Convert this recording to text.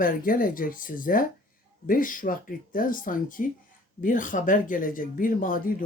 Gelecek size 5 vakitten sanki bir haber gelecek. Bir maddi.